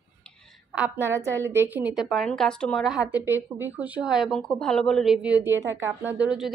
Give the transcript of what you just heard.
আপনারা চাইলে দেখে নিতে পারেন। কাস্টমাররা হাতে পেয়ে খুবই খুশি হয় এবং খুব ভালো ভালো রিভিউ দিয়ে থাকে। আপনাদেরও যদি